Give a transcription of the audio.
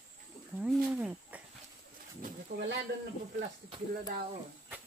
Banyak. Ko balado na plastik pila dao.